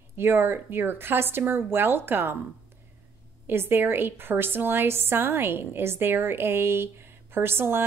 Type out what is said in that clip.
Your customer welcome. Is there a personalized sign? Is there a personalized